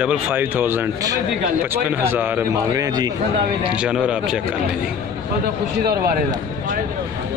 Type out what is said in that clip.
55,000, 55,000 मांग रहे हैं जी। जानवर आप चेक कर लें जी। खुशी। बारे।